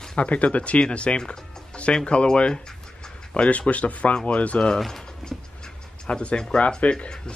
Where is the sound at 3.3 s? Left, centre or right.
Left.